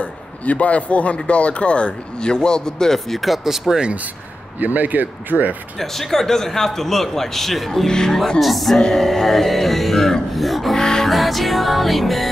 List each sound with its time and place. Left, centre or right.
0.0 s speech: left; by 3.3 s centre
3.4 s speech: centre
4.6 s speech: right
5.8 s a man's voice: centre
7.9 s a man's voice: centre
8.4 s speech: centre
10.8 s music: centre
11.1 s speech: centre